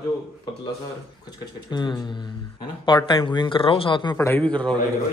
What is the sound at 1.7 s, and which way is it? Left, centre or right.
Speech, centre.